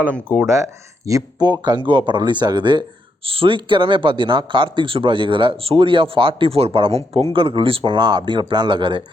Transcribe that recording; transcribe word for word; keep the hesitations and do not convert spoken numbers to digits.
கூட இப்போது கங்குவா படம் ரிலீஸ் ஆகுது. சீக்கிரமே பார்த்தீங்கன்னா கார்த்திக் சுப்புராஜ் இயக்கத்தில் சூர்யா ஃபார்ட்டி ஃபோர் படமும் பொங்கலுக்கு ரிலீஸ் பண்ணலாம் அப்படிங்கிற பிளானில் இருக்காரு.